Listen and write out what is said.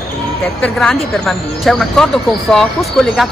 Per grandi e per bambini. C'è un accordo con Focus collegato.